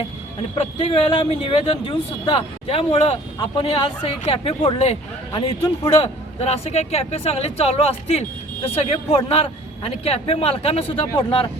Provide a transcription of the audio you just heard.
आणि प्रत्येक वेळेला आम्ही निवेदन देऊन सुद्धा, त्यामुळं आपण हे आज सगळे कॅफे फोडले आणि इथून पुढं जर असे काही कॅफे सांगलीत चालू असतील तर सगळे फोडणार आणि कॅफे मालकांना सुद्धा फोडणार.